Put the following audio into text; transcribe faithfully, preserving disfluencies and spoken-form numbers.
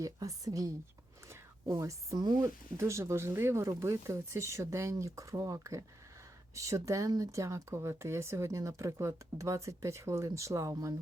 А свій. Ось, тому дуже важливо робити оці щоденні кроки, щоденно дякувати. Я сьогодні, наприклад, двадцять п'ять хвилин йшла, у мене.